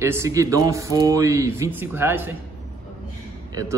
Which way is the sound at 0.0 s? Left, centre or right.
Centre.